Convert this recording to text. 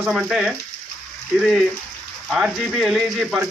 అంటే ఇది RGB LED.